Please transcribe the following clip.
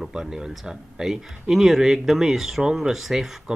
पर्ने हुन्छ है। यिनीहरू एकदमै स्ट्रङ र सेफ।